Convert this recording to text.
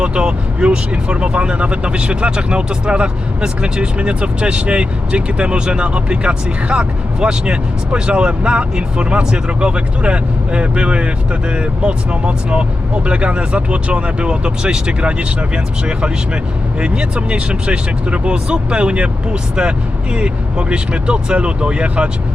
To już informowane nawet na wyświetlaczach na autostradach. My skręciliśmy nieco wcześniej, dzięki temu, że na aplikacji HAK właśnie spojrzałem na informacje drogowe, które były wtedy mocno, mocno oblegane, zatłoczone. Było to przejście graniczne, więc przejechaliśmy nieco mniejszym przejściem, które było zupełnie puste i mogliśmy do celu dojechać.